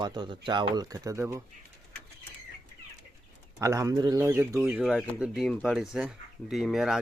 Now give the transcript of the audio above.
আপাতত চাউল খেতে দেবো। আলহামদুলিল্লাহ, ওই যে দুই জোড়ায় কিন্তু ডিম পাড়িছে। ডিমের।